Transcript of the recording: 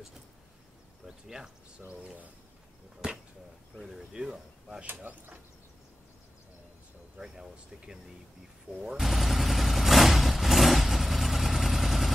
But yeah, so without further ado, I'll flash it up. And so right now we'll stick in the before.